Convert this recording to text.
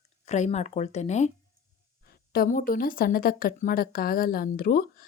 Fry ಮಾಡ್ಕೊಳ್ತೇನೆ. ಟೊಮೊಟೊನ ಸಣ್ಣದಾಗಿ cut ಮಾಡೋಕ್ಕಾಗಲ್ಲ ಅಂದರೂ.